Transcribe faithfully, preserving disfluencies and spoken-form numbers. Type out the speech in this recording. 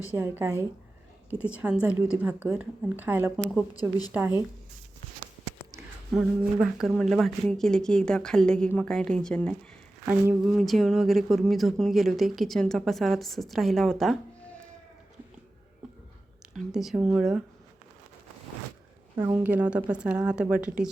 कशी आहे काय आहे. किती छान झाली होती भाकर आणि खायला पण खूप चविष्ट आहे. म्हणून मी भाकर म्हटलं, भाकरी केली की एकदा खाल्लं की मग काही टेन्शन नाही. आणि जेवण वगैरे करून मी झोपून गेले होते. किचनचा पसारा तसंच राहिला होता, त्याच्यामुळं राहून गेला होता पसारा. आता बटाट्याची.